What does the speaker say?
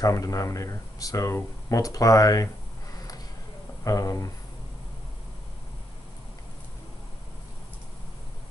Common denominator. So multiply